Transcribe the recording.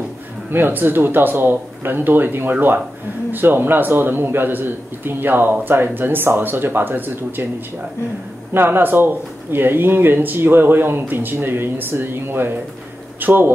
没有制度，到时候人多一定会乱。所以我们那时候的目标就是一定要在人少的时候就把这个制度建立起来。那时候也因缘际会会用鼎新的原因，是因为除了我。